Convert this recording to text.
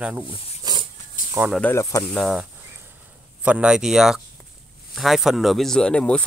Ra nụ này. Còn ở đây là phần này thì hai phần ở bên giữa này, mỗi.